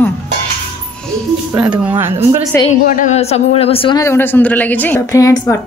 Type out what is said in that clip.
ପୁରା ଧୂଆଁ। ମୁଁ କହିଲି ସେଇ ଗୁଆଟା ସବୁବେଳେ ବସିବ ନା, ଯେଉଁଟା ସୁନ୍ଦର ଲାଗିଛି। ତ ଫ୍ରେଣ୍ଡସ୍।